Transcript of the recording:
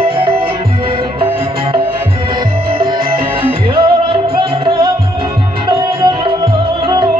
يا رب.